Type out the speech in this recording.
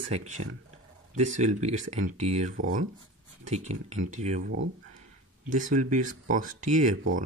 Section. This will be its anterior wall, thickened anterior wall. This will be its posterior wall.